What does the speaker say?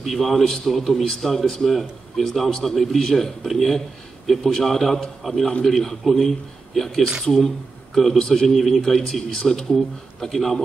Zbývá než z tohoto místa, kde jsme hvězdám snad nejblíže v Brně, je požádat, aby nám byli náklonní, jak jezdcům k dosažení vynikajících výsledků, tak i nám.